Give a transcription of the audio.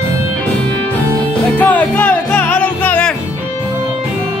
က က က အားလုံးကပဲ။